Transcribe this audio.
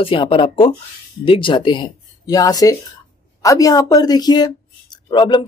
यहाँ पर आपको दिख जाते हैं यहाँ से। अब यहाँ पर देखिए प्रॉब्लम।